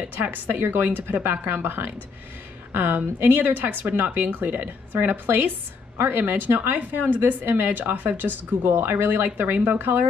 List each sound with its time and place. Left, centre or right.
0.2 s speech: right
0.8 s speech: right